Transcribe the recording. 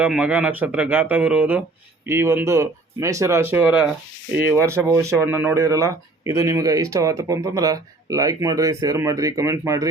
ಮಗ ನಕ್ಷತ್ರ ಗಾತವಿರುವುದು. ಈ ಒಂದು ಮೇಷರಾಶಿಯವರ ಈ ವರ್ಷ ಭವಿಷ್ಯವನ್ನು ನೋಡಿದ್ರಲ್ಲ, ಇದು ನಿಮಗೆ ಇಷ್ಟವಾತಪ್ಪ ಅಂತಂದ್ರೆ ಲೈಕ್ ಮಾಡಿರಿ, ಶೇರ್ ಮಾಡಿರಿ, ಕಮೆಂಟ್ ಮಾಡಿರಿ.